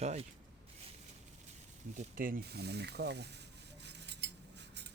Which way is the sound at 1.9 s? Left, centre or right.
Right.